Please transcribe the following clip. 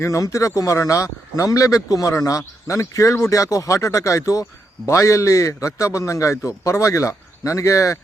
ನೀವು ನಂಬ್ತೀರಾ ಕುಮಾರಣ್ಣ? ನಂಬಲೇಬೇಕು ಕುಮಾರಣ್ಣ. ನನಗೆ ಕೇಳ್ಬಿಟ್ಟು ಯಾಕೋ ಹಾರ್ಟ್ ಅಟ್ಯಾಕ್ ಆಯಿತು, ಬಾಯಲ್ಲಿ ರಕ್ತ ಬಂದಂಗಾಯಿತು. ಪರವಾಗಿಲ್ಲ, ನನಗೆ.